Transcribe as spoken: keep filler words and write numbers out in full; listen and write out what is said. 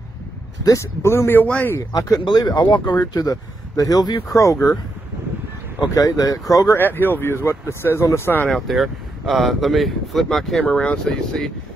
This blew me away. I couldn't believe it. I walk over here to the, the Hillview Kroger. Okay, the Kroger at Hillview is what it says on the sign out there. Uh, let me flip my camera around so you see.